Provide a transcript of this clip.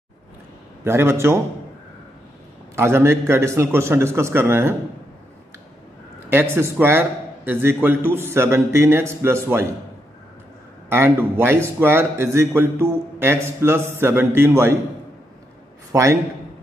प्यारे बच्चों, आज हम एक additional question discuss कर रहे हैं। X square is equal to 17x plus y and y square is equal to x plus 17y। Find